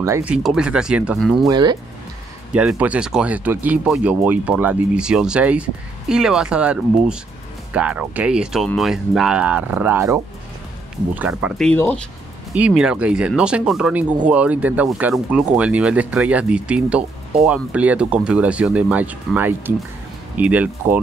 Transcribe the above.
Online, 5709. Ya después escoges tu equipo, yo voy por la división 6 y le vas a dar buscar, ¿ok? Esto no es nada raro, buscar partidos. Y mira lo que dice: no se encontró ningún jugador, intenta buscar un club con el nivel de estrellas distinto o amplía tu configuración de matchmaking y del